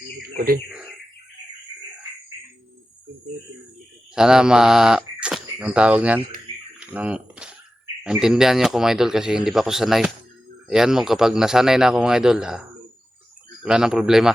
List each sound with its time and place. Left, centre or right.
0.3 s speech: right
4.1 s speech: centre
6.7 s a sound: centre
8.0 s speech: centre